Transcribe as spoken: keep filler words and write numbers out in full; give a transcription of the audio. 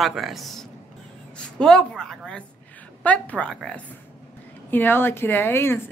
Progress. Slow progress, but progress. You know, like today,